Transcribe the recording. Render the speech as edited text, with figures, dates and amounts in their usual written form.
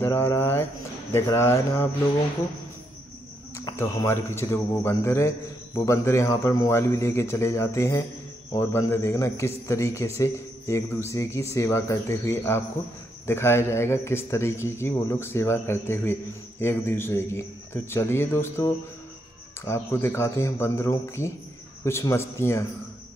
आ रहा है, दिख रहा है ना आप लोगों को। तो हमारे पीछे देखो वो बंदर है, वो बंदर यहाँ पर मोबाइल भी लेके चले जाते हैं। और बंदर देखना किस तरीके से एक दूसरे की सेवा करते हुए आपको दिखाया जाएगा, किस तरीके की वो लोग सेवा करते हुए एक दूसरे की। तो चलिए दोस्तों आपको दिखाते हैं बंदरों की कुछ मस्तियाँ।